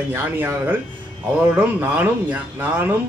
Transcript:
ஞானியார்கள். அவர்களிடம் நானும்.